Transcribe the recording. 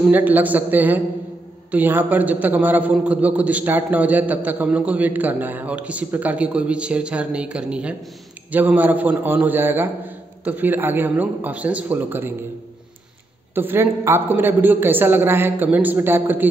Minute लग सकते हैं। तो यहाँ पर जब तक हमारा फ़ोन खुद ब खुद स्टार्ट ना हो जाए तब तक हम लोग को वेट करना है और किसी प्रकार की कोई भी छेड़छाड़ नहीं करनी है। जब हमारा फ़ोन ऑन हो जाएगा तो फिर आगे हम लोग ऑप्शंस फॉलो करेंगे। तो फ्रेंड, आपको मेरा वीडियो कैसा लग रहा है कमेंट्स में टाइप करके।